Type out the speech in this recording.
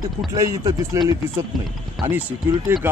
कुठल्याही इथं दिसलेली दिसत नाही आणि सिक्युरिटी.